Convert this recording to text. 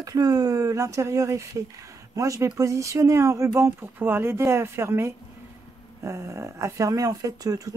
Que l'intérieur est fait, moi je vais positionner un ruban pour pouvoir l'aider à fermer en fait toute.